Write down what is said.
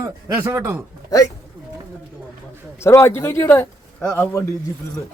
രക്ഷപ്പെട്ടത്. സാർ, ബാക്കി നോക്കിയുടെ. ആ വണ്ടി ജീപ്പിലുണ്ട്.